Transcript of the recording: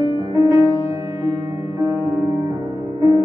(no speech)